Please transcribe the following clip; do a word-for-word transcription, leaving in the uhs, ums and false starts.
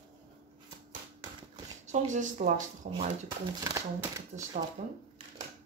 Soms is het lastig om uit je comfortzone te stappen.